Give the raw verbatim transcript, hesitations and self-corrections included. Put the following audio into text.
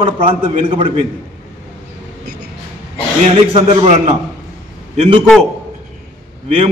మన ప్రాంతం వెనుకబడిపోయింది. నేను అనేక సందర్భాలు అన్నా, ఎందుకో. వేము.